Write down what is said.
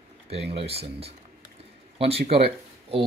being loosened. Once you've got it all